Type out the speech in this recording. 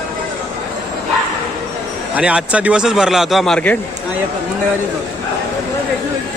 आणि आजचा दिवसच भरला होता मार्केट. हा, एक मंगळवारी.